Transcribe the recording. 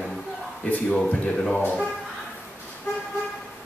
If you opened it at all.